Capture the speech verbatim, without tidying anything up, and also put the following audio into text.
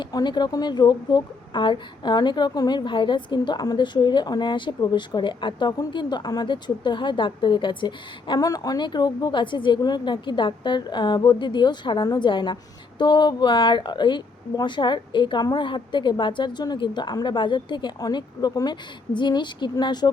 অনেক রকমের রোগ ভোগ আর অনেক রকমের ভাইরাস কিন্তু আমাদের শরীরে অনায়াসে প্রবেশ করে, আর তখন কিন্তু আমাদের ছুটতে হয় ডাক্তারের কাছে। এমন অনেক রোগ ভোগ আছে যেগুলো নাকি ডাক্তার বদ্যি দিয়েও সারানো যায় না। তো আর এই মশার এই কামড়ের হাত থেকে বাঁচার জন্য কিন্তু আমরা বাজার থেকে অনেক রকমের জিনিস, কীটনাশক।